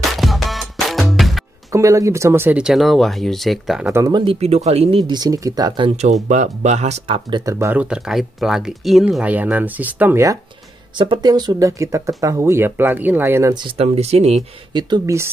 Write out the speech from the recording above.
Kembali lagi bersama saya di channel Wahyu Zekta. Nah teman-teman, di video kali ini di sini kita akan coba bahas update terbaru terkait plugin layanan sistem ya. Seperti yang sudah kita ketahui ya, plugin layanan sistem di sini itu bisa